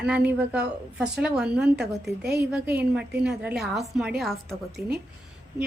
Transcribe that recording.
ನಾನಿವಾಗ ಫಸ್ಟೆಲ್ಲ ಒಂದೊಂದು ತಗೋತಿದ್ದೆ. ಇವಾಗ ಏನು ಮಾಡ್ತೀನಿ, ಅದರಲ್ಲಿ ಹಾಫ್ ಮಾಡಿ ಹಾಫ್ ತೊಗೋತೀನಿ.